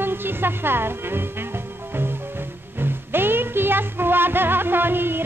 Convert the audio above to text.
Non ci sa far. Vecchia squadra con i